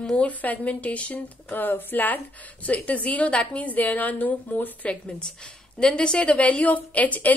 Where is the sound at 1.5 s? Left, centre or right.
Left.